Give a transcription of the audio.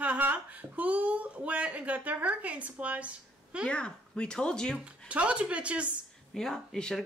Who went and got their hurricane supplies? Yeah, we told you. Told you, bitches. Yeah, you should have.